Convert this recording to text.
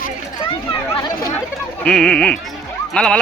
మళ్ళా మళ్ళా.